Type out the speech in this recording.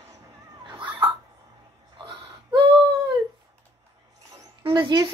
Guys! Because you.